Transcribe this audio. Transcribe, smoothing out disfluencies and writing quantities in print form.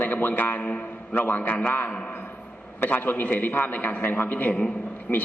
ในกระบวนการระหว่างการร่าง ประชาชนมีเสรีภาพในการแสดงความคิดเห็นมี